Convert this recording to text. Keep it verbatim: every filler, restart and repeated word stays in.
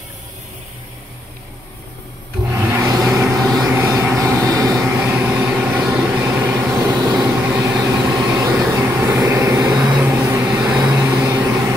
(no speech)